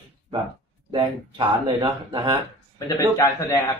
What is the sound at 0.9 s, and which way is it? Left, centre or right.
Speech, centre.